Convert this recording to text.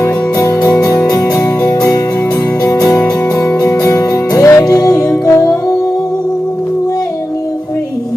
Where do you go when you've reached?